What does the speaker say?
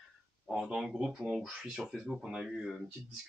Dans le groupe où je suis sur Facebook, on a eu une petite discussion.